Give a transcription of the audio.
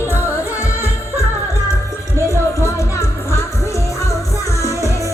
แรงเฝ้ารักไม่โลคอยนั่งพักพี่เอาใจ